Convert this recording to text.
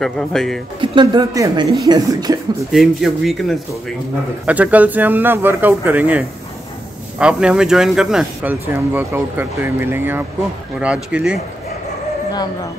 कर रहा था ये। कितना डरते हैं ना ये ऐसे क्या, ये इनकी अब वीकनेस हो गई। अच्छा कल से हम ना वर्कआउट करेंगे, आपने हमें ज्वाइन करना है। कल से हम वर्कआउट करते हुए मिलेंगे आपको। और आज के लिए राम राम।